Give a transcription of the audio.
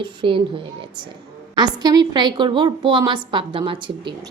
Friend হয়ে গেছে। আজকে আমি ফ্রাই করব পোয়া মাছ, পাবদা মাছের ডিম।